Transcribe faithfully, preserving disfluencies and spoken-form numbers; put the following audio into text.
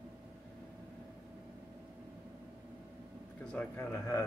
Because I kinda had